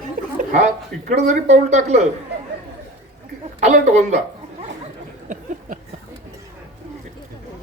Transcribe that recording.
हा इकडं जरी पाऊल टाकलं, अलर्ट होऊन जा.